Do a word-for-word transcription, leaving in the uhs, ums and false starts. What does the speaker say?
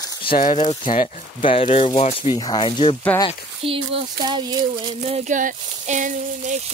Shadow Cat, better watch behind your back. He will stab you in the gut and will make